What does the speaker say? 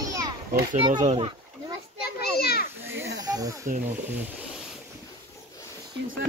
नमस्ते नमस्ते। नमस्ते भैया। नमस्ते नमस्ते।